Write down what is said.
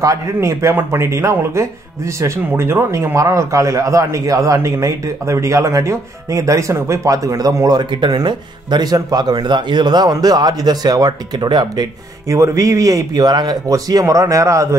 காட்டிட்டு நீங்கள் பேமெண்ட் பண்ணிட்டீங்கன்னா உங்களுக்கு ரிஜிஸ்ட்ரேஷன் முடிஞ்சிடும். நீங்கள் மறுநாள் காலையில், அதான் அன்றைக்கி நைட்டு, அதை விடிகாலங்காட்டியும் நீங்கள் தரிசனுக்கு போய் பார்த்துக்க வேண்டியதாக, மூலவரை கிட்ட நின்று தரிசனம் பார்க்க வேண்டியதான். இதில் தான் வந்து ஆர்ஜித சேவா டிக்கெட்டோடைய அப்டேட். இது ஒரு VVIP வராங்க, இப்போ ஒரு சிஎம் வரா நேராக அது.